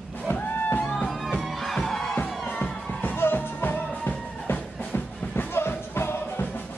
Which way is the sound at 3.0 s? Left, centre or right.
Left.